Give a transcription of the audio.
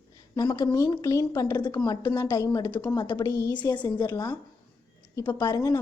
நமக்கு மீன் க்ளீன் பண்ணுறதுக்கு மட்டும்தான் டைம் எடுத்துக்கும், மற்றபடி ஈஸியாக செஞ்சிடலாம். இப்போ பாருங்கள், நான்